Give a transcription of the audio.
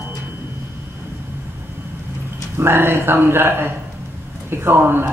मैंने समझा है कि कौन।